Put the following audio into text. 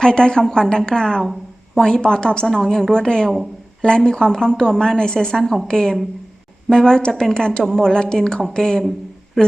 ภายใต้คำขวัญดังกล่าว หวังอี้ป๋อตอบสนองอย่างรวดเร็ว และมีความคล่องตัวมากในเซสซันของเกม ไม่ว่าจะเป็นการจบโหมดละตินของเกม หรือ